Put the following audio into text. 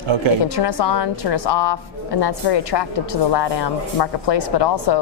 They can turn us on, turn us off, and that's very attractive to the LATAM marketplace, but also